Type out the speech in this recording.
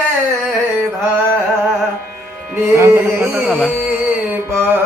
धा नि प.